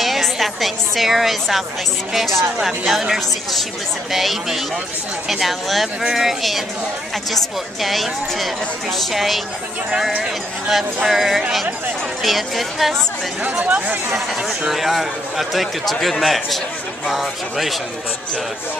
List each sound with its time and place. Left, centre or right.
0.0 s a woman's voice: centre
11.1 s a woman's voice: centre
13.4 s speech: right
14.7 s a man's voice: centre